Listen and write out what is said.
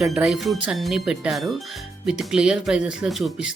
Dry fruits అన్నీ పెట్టారు, with clear ప్రైజెస్లో చూపిస్తున్నారు.